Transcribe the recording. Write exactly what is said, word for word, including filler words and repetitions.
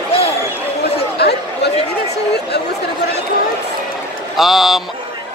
Was it I? Was it you that said I was gonna go to the quads? Um.